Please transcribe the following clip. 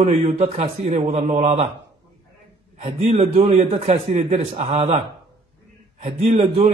Doonayo dadkaasi inay wada noolaadaan, haddii la doonayo dadkaasi inay deris ahaadaan, haddii la doonayo.